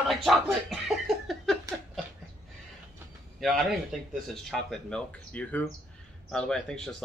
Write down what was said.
I like chocolate. You know, I don't even think this is chocolate milk Yoo-hoo. By the way, I think it's just